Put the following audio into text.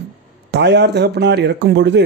தாயார் தகப்பனார் இறக்கும் பொழுது.